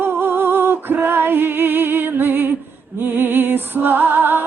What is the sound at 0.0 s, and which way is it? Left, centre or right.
Music, right.